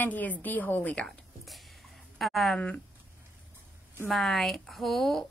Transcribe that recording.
He is the holy God. My whole